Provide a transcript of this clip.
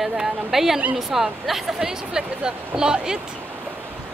يا ديانا، مبين انه صعب. لحظة خليني أشوف لك إذا لاقط.